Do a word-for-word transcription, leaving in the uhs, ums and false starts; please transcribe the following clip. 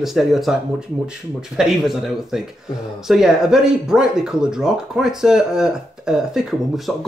The stereotype much, much, much favours, I don't think. Oh. So yeah, a very brightly coloured rock, quite a, a, a thicker one. We've sort of